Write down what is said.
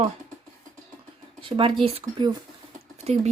Się bardziej skupił w tych.